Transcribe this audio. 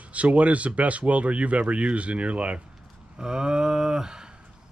So what is the best welder you've ever used in your life?